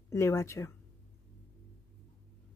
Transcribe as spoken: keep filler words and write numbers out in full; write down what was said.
લેવા છે.